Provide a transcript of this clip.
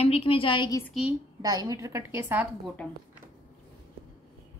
Fabric में जाएगी इसकी 2.5 मीटर कट के साथ बॉटम।